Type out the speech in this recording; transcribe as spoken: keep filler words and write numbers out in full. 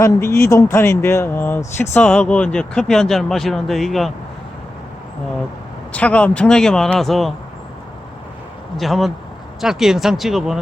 이동탄인데 어, 식사하고 이제 커피 한 잔 마시는데 여기가 어, 차가 엄청나게 많아서 이제 한번 짧게 영상 찍어보는.